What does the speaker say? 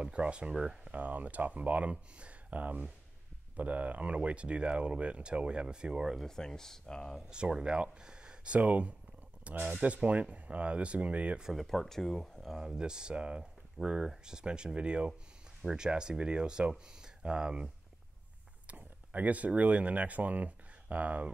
Crossmember on the top and bottom. But I'm going to wait to do that a little bit until we have a few other things sorted out. So at this point, this is going to be it for the part two of this rear suspension video, rear chassis video. So I guess it really in the next one,